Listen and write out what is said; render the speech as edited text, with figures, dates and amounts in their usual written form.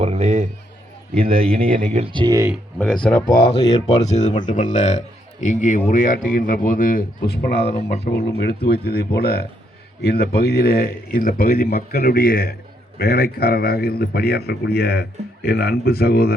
அவர்களே, இந்த இனிய நிகழ்ச்சியை மிக சிறப்பாக ஏற்பாடு செய்தது மட்டுமல்ல, இங்கே உரையாற்றுகின்ற போது புஷ்பநாதனும் மற்றவர்களும் எடுத்து வைத்ததைப் போல இந்த பகுதியிலே இந்த பகுதி மக்களுடைய வேலைக்காரராக இருந்து பணியாற்றக்கூடிய என் அன்பு சகோதரர்.